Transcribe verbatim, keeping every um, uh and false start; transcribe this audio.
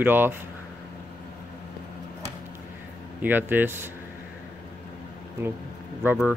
Off. You got this little rubber.